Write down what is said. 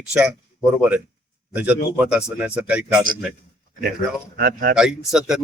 बरोबर आहे, त्याच्यात दुमत असण्याचं काही कारण नाही. काहींच त्यांना.